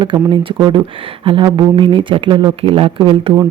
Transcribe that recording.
గమనించుకోడు. అలా భూమిని చెట్లలోకి లాక్కు వెళ్తూ.